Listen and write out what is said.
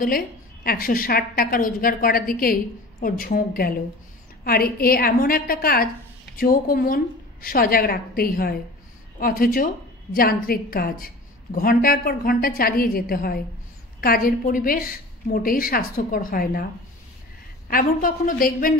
বদলে 160 টাকা রোজগার করার দিকেই ওর ঝোঁক গেল। আর এ এমন একটা কাজ, চোখ ও মন সজাগ রাখতেই হয়, অথচ যান্ত্রিক কাজ, ঘন্টার পর ঘন্টা চালিয়ে যেতে হয়। কাজের পরিবেশ মোটেই স্বাস্থ্যকর হয় না। এমন কখনো দেখবেন।